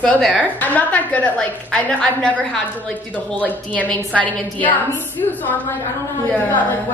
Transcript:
Bo there. I'm not that good at like, I've never had to like do the whole like DMing, sliding in DMs. Yeah, me too. So I'm like, I don't know how to do that. Like, what